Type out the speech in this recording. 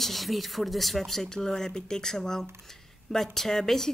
Just wait for this website to load up. It takes a while. But basically.